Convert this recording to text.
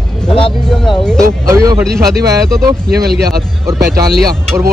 अब आप वीडियो में आओगे। तो अभी मैं फर्जी शादी में आया था तो ये मिल गया हाथ और पहचान लिया और वो।